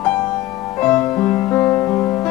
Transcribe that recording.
(no speech)